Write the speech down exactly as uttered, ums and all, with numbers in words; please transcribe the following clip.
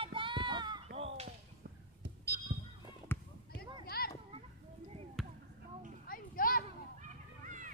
Ayo, Jar. Ayo, Jar.